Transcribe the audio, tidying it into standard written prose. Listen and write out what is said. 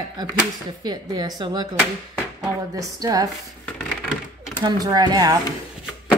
A piece to fit this, so luckily all of this stuff comes right out.